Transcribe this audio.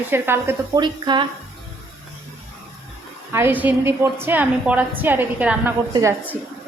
আয়ুষের কালকে তো পরীক্ষা, আয়ুষ হিন্দি পড়ছে, আমি পড়াচ্ছি, আর এদিকে রান্না করতে যাচ্ছি।